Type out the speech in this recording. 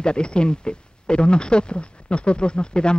Decente, pero nosotros nos quedamos.